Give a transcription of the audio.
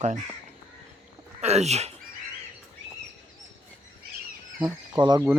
এই যে, হ্যাঁ, কলাগুলো।